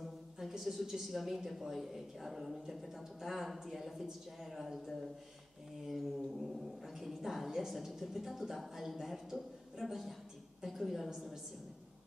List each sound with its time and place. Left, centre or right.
0.0 s a woman's voice: centre
5.9 s a woman's voice: centre